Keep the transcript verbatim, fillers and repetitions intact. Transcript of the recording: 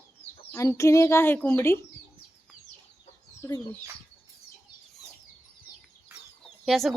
आणखीन एक आहे कोंबडी. कुठे गेली? हे असं.